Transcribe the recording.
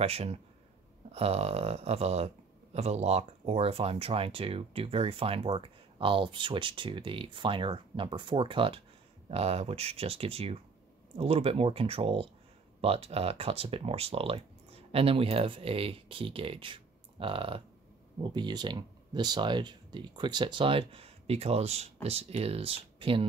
Compression of a lock, or if I'm trying to do very fine work, I'll switch to the finer number 4 cut, which just gives you a little bit more control, but cuts a bit more slowly. And then we have a key gauge. We'll be using this side, the quickset side, because this is pin.